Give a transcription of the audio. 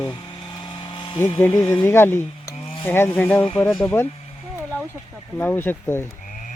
हीच भेंडी जर निघाली तर ह्याच भेंड्यावर परत डबल हो, लावू शकतो आपण. लावू शकतोय.